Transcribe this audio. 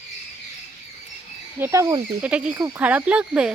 যেটা বলবি। এটা কি খুব খারাপ লাগবে?